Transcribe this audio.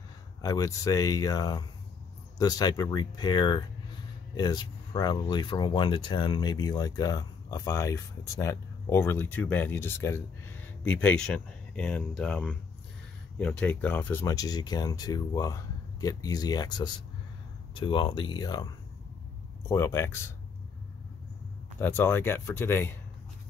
I would say this type of repair is probably from a 1 to 10, maybe like a 5. It's not overly too bad. You just got to be patient and take off as much as you can to get easy access to all the coil packs. That's all I got for today.